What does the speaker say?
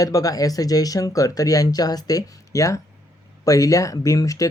बघा, एस जयशंकर, तर यांच्या हस्ते या पहिल्या बिमस्टेक.